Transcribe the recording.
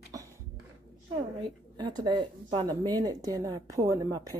All right, after that, about a minute, then I pour it in my pan.